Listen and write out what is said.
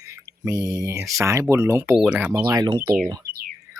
มีสายบุญหลวงปู่นะครับ มาไหว้หลวงปู่